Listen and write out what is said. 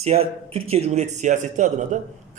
Türkiye Cumhuriyeti siyaseti adına da.